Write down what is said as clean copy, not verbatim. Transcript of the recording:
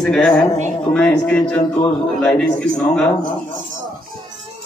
से गया है, तो मैं इसके चंद दो लाइनें इसकी सुनाऊंगा।